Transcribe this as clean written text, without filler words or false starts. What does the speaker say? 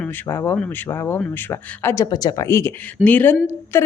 ನಮಃ ಶಿವಾಯ, ಓಂ ನಮಃ ಶಿವಾಯ, ಓಂ ನಮಃ ಶಿವಾಯ, ಆ ಜಪ ಜಪ ಹೀಗೆ ನಿರಂತರ.